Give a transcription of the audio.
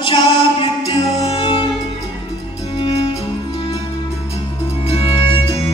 Job you're doing.